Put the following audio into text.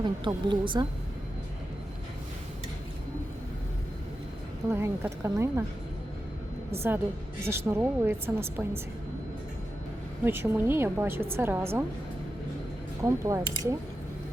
То блуза. Легенька тканина. Ззаду зашнуровується на спинці. Ну чому ні, я бачу це разом в комплекті.